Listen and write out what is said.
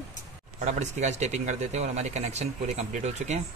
फटाफट इसकी guys tapping कर देते हैं और हमारे कनेक्शन पूरे कंप्लीट हो चुके हैं।